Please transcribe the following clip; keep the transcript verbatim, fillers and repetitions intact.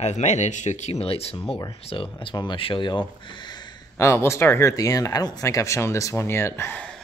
I've managed to accumulate some more, so that's what I'm gonna show y'all. Uh, we'll start here at the end. I don't think I've shown this one yet.